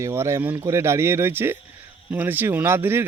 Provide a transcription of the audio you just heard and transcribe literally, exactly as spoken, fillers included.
ওরা এমন করে দাঁড়িয়ে রয়েছে, মনে হচ্ছে ওনাদেরই।